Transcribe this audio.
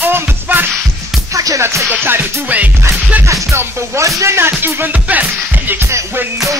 On the spot. How can I take a title you ain't got? You're not number one, you're not even the best, and you can't win no.